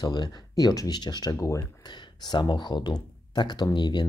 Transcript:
I oczywiście szczegóły samochodu. Tak to mniej więcej.